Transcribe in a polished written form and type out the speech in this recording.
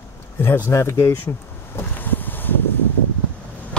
It has navigation.